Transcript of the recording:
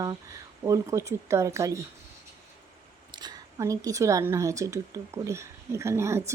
ওল কচুর তরকারি, অনেক কিছু রান্না হয়েছে টুকটুক করে। এখানে আছে।